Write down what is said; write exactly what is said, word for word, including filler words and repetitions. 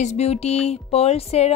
Beauty Pearl Serum.